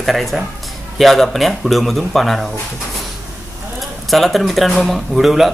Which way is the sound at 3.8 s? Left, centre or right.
Centre.